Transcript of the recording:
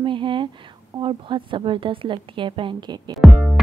में है और बहुत ज़बरदस्त लगती है पहन के।